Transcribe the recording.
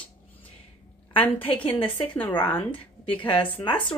I'm taking the second round because last